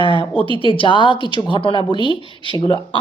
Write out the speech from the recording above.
অতীতে যা কিছু ঘটনা বলি সেগুলো।